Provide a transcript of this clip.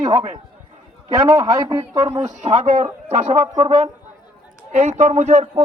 হবে। কেন হাইব্রিড তরমুজ সাগর চাষাবাদ করবেন? এই তরমুজের।